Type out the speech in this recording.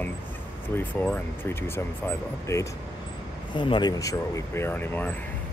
34 and 3275 update. I'm not even sure what week we are anymore.